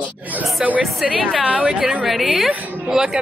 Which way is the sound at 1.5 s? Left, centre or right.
Right.